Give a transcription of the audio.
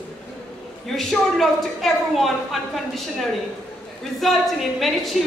You showed love to everyone unconditionally, resulting in many children.